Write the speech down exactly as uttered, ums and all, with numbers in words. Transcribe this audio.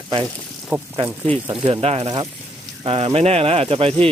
ไปพบกันที่สันเขื่อนได้นะครับ อ่าไม่แน่นะอาจจะไปที่